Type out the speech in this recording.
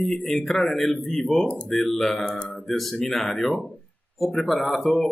Entrare nel vivo del seminario, ho preparato